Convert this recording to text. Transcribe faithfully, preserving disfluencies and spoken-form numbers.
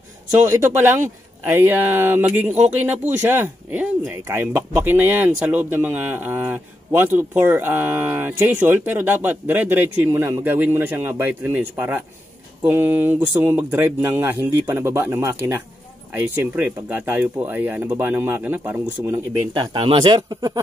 So ito pa lang ay uh, maging okay na po siya. Ayan, ay kayang bakbakin na yan sa loob ng mga uh, one to four uh, change oil, pero dapat dire-diretsuin mo na, magawin mo na siyang uh, vitamins para kung gusto mo mag-drive ng uh, hindi pa nababa na makina. Ay siyempre, pagka tayo po ay uh, nababa ng makina, parang gusto mo nang ibenta. Tama, sir?